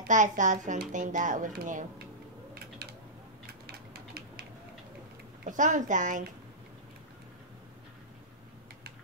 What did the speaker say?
I thought I saw something that was new. Well, someone's dying.